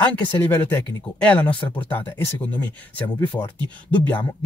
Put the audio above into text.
Anche se a livello tecnico è alla nostra portata e secondo me siamo più forti, dobbiamo